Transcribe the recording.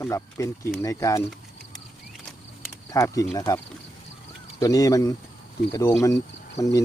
ำหรับเป็นกิ่งในการ ทาบกิ่งนะครับ ตัวนี้มันกิ่งกระโดงมันมี